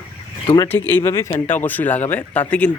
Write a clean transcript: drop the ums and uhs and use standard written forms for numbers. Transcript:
তোমরা ঠিক এইভাবেই ফ্যানটা অবশ্যই লাগাবে, তাতে কিন্তু।